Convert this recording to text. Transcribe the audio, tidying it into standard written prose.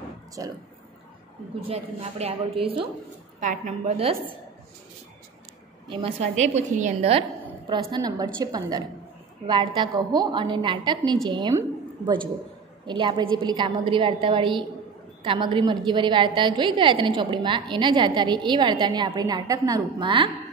ચલો, ગુજરાતીમાં આપણે આગળ જોઈશું પાઠ નંબર 10. એમાં સ્વાધ્યાય પોથીની અંદર પ્રશ્ન નંબર છે 15, વાર્તા કહો અને નાટકની જેમ ભજવો. એટલે આપણે જે પેલી કામગરી વાર્તાવાળી, કામગરી મરઘીવાળી વાર્તા જોઈ ગયા હતા ને ચોપડીમાં, એના જ આધારે એ વાર્તાને આપણે નાટકના રૂપમાં.